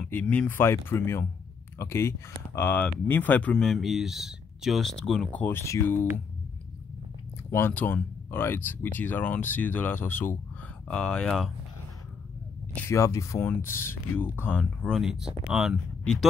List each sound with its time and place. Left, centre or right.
0.0 s speech: centre
7.5 s speech: centre
12.7 s speech: centre